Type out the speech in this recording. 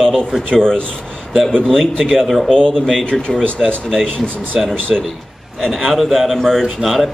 Shuttle for tourists that would link together all the major tourist destinations in Center City. And out of that emerged not a